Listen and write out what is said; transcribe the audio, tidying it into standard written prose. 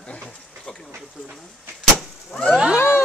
Okay.